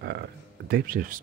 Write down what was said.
Dave Shift's.